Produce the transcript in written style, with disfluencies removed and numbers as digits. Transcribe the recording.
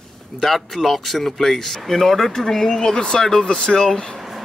That locks into place. In order to remove other side of the sill,